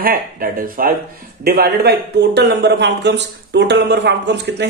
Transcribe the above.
है, that is 5, divided by total number of outcomes. Total number of outcomes कितने?